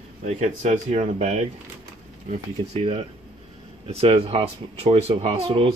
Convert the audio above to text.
Like it says here on the bag, I don't know if you can see that. It says choice of hospitals.